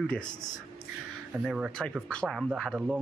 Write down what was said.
Rudists, and they were a type of clam that had a long